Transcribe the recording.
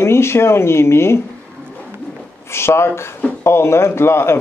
Zajmij się nimi, wszak one dla